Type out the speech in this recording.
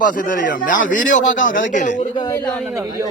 நாங்கள் வீடியோ பார்க்காம கதைக்கல.